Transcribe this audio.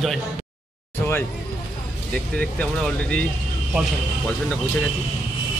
সবাই দেখতে দেখতে আমরা অলরেডি পলসন্ডা পৌঁছে গেছি।